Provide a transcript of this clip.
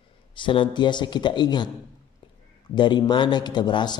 Senantiasa kita ingat dari mana kita berasal.